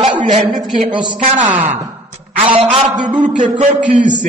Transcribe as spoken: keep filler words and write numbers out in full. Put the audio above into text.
U yahay midkii cuskanaa cala alardi dhulka korkiisa.